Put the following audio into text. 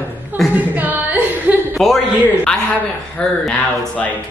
Oh my god. 4 years. I haven't heard. Now it's like